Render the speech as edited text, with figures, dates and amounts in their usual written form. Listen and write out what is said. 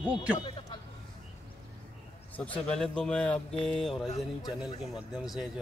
वो क्यों? सबसे पहले तो मैं आपके horizon news channel के माध्यम से जो